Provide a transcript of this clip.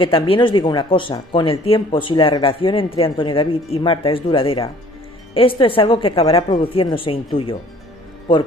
También os digo una cosa, con el tiempo, si la relación entre Antonio David y Marta es duradera, esto es algo que acabará produciéndose, intuyo.